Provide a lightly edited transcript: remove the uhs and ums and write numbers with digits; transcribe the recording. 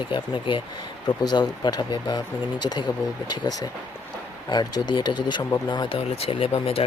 থেকে আপনাকে প্রপোজাল পাঠাবে বা আপনাকে নিচে থেকে বলবে, ঠিক আছে? আর যদি এটা যদি সম্ভব না হয়, তাহলে ছেলে বা মেয়ে যার।